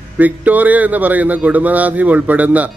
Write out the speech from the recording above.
Victoria എന്ന് പറയുന്ന കുടുംബനാഥയും ഉൾപ്പെടുന്ന